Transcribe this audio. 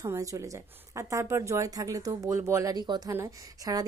সময় চলে যায়। আর তারপর জয় থাকলে তো বলারই কথা নয়, সারাদিন।